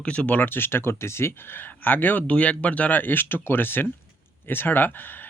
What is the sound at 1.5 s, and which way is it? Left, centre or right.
Speech, left.